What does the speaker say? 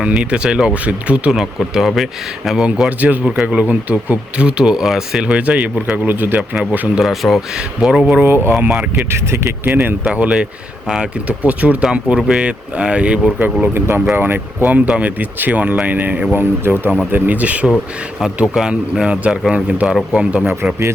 নিতে চাইলে অবশ্যই দ্রুত নক করতে হবে এবং গর্জিয়াস বোরকাগুলো কিন্তু খুব দ্রুত সেল হয়ে যায়। এই বোরকাগুলো যদি আপনারা বসুন্ধরা সহ বড় বড় মার্কেট থেকে কেনেন তাহলে কিন্তু প্রচুর দাম পড়বে। এই বোরকাগুলো কিন্তু আমরা অনেক কম দামে দিচ্ছি অনলাইনে এবং যেহেতু আমাদের নিজস্ব দোকান, যার কারণে কিন্তু আরও কম দামে আপনারা পেয়ে।